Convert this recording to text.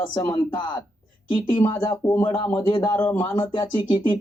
असं म्हणतात. किती माझा कोंबडा मजेदार, मान त्याची किती.